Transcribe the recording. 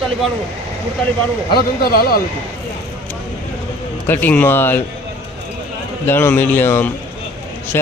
45 92, 45 92. હાલો જનતા, હાલો હાલો. Cutting માલ, દાણો medium.